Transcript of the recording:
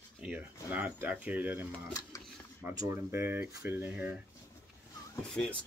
Yeah, and I carry that in my Jordan bag, fit it in here. It fits.